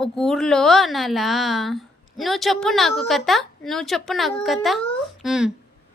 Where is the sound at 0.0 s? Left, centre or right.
Centre.